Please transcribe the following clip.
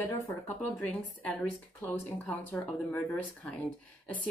Together for a couple of drinks and risk a close encounter of the murderous kind. A